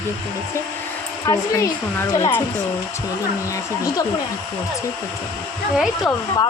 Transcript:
করেছে। তো ওখানে সোনা রয়েছে, তো ছেলেকে নিয়ে আসি, দেখি কী করছে। তো চলো। এই তো।